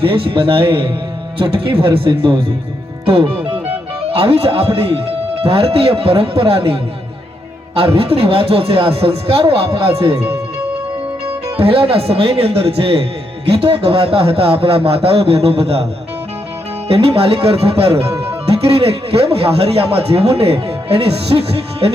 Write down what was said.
દેશ બનાએ ચુટકી ભર સિંદૂર. તો આવી જ આપણી ભારતીય પરંપરાની આ રીત રિવાજો છે, આ સંસ્કારો આપણા છે. પહેલાના સમયની અંદર જે ગીતો ગવાતા હતા આપણા માતાઓ બહેનો બધા, એની માલિકર્થ ઉપર દીકરીને કેમ હાહરિયામાં જીવવું ને એની શીખ એની.